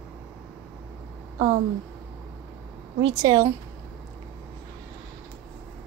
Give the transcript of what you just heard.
Retail.